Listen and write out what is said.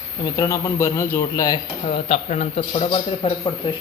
तर मित्रांनो, आपण बर्नर जोडला आहे. तापल्यानंतर थोडाफार तरी फरक पडतो आहे.